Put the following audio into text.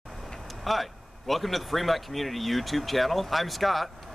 Hi, welcome to the Fremont Community YouTube channel. I'm Scott.